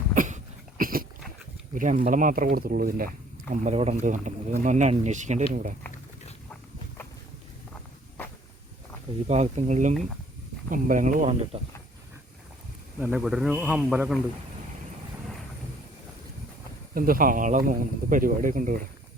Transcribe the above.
ഒരു അമ്പലം മാത്രമേ കൊടുത്തുള്ളൂ. ഇതിന്റെ അമ്പലം ഇവിടെ ഉണ്ട്. ഇതൊന്നും തന്നെ അന്വേഷിക്കേണ്ടി വരും ഇവിടെ. ഈ ഭാഗത്തുങ്ങളിലും അമ്പലങ്ങൾ കുറവുണ്ട് കേട്ടോ. തന്നെ ഇവിടെ ഒരു അമ്പലമൊക്കെ ഉണ്ട്. എന്ത് ഹാളാന്ന് തോന്നുന്നു, എന്ത് പരിപാടിയൊക്കെ ഉണ്ട് ഇവിടെ.